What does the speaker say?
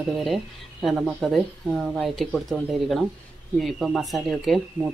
അതുവരെ നമുക്കത് വഴറ്റി കൊടുത്തുകൊണ്ടേയിരിക്കണം. ഇപ്പം മസാലയൊക്കെ.